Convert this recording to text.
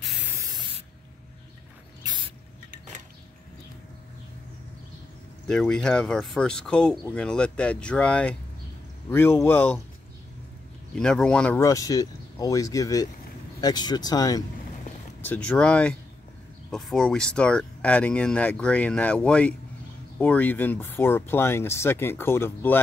There we have our first coat. We're gonna let that dry real well. You never want to rush it. Always give it extra time to dry before we start adding in that gray and that white, or even before applying a second coat of black.